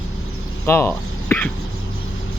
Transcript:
ก็